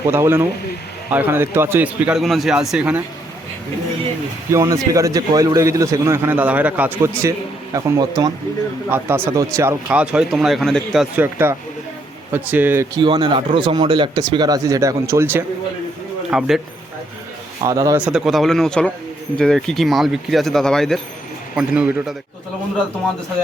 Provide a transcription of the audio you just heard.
কথা বলে নেবো। আর এখানে দেখতে পাচ্ছ স্পিকারগুলো যে আছে এখানে, কি অন্য স্পিকারের যে কয়েল উড়ে গেছিলো সেগুলো এখানে দাদাভাইরা কাজ করছে এখন বর্তমান। আর তার সাথে হচ্ছে আরও কাজ হয়। তোমরা এখানে দেখতে পাচ্ছ একটা হচ্ছে কিওয়ানের 1800 মডেল একটা স্পিকার আছে, যেটা এখন চলছে আপডেট। আর দাদাভাইয়ের সাথে কথা বলে নেবো, চলো যে কী কী মাল বিক্রি আছে দাদাভাইদের। কন্টিনিউ ভিডিওটা দেখ। তো চলো বন্ধুরা, তোমাদের সাথে।